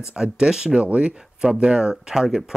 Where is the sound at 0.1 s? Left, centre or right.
Centre.